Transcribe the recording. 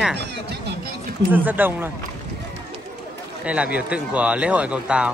Rất rất đông luôn. Đây là biểu tượng của lễ hội Gầu Tào.